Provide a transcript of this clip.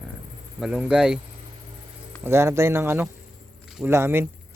Malunggay. Maghanap tayo ng ano, ulamin.